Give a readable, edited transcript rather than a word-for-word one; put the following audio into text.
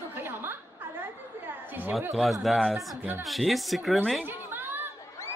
可以好吗？好的，谢谢。 What was that scream? She's screaming? 谢谢你们。